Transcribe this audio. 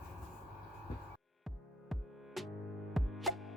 (no speech)